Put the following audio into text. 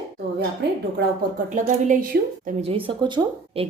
તો હવે આપણે ઢોકળા ઉપર કટ લગાવી લઈશું. તમે જોઈ શકો છો. એક.